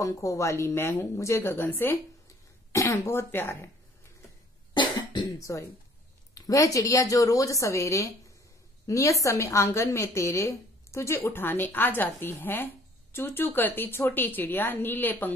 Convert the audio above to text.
पंखों वाली मैं हूं, मुझे गगन से बहुत प्यार है। सॉरी। वह चिड़िया जो रोज सवेरे नियत समय आंगन में तेरे तुझे उठाने आ जाती है, चूचू करती छोटी चिड़िया नीले।